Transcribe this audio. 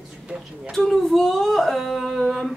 Super génial. Tout nouveau, un